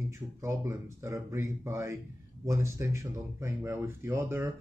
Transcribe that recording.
Into problems that are brought by one extension not playing well with the other.